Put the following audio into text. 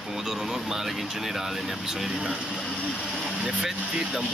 Pomodoro normale che in generale ne ha bisogno di tanta. In effetti, da un